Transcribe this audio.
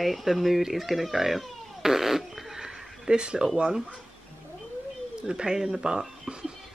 The mood is gonna go. This little one is a pain in the butt.